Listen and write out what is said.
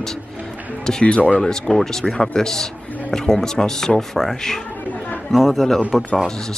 Diffuser oil is gorgeous. We have this at home. It smells so fresh. And all of their little bud vases are